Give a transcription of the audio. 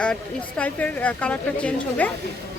স্টাইপের কালারটা চেঞ্জ হবে।